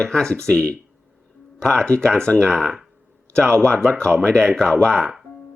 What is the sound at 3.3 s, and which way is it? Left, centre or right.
Speech, centre.